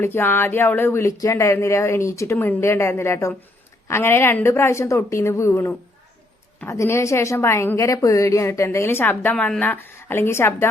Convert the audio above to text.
വിളിക്കും. ആദ്യം അവള് വിളിക്കണ്ടായിരുന്നില്ല, എണീച്ചിട്ട് മിണ്ടുകയുണ്ടായിരുന്നില്ല കേട്ടോ. അങ്ങനെ 2 പ്രാവശ്യം തൊട്ടീന്ന് വീണു. അതിനുശേഷം ഭയങ്കര പേടിയാണ് കേട്ടോ. എന്തെങ്കിലും ശബ്ദം വന്നാൽ അല്ലെങ്കിൽ ശബ്ദം.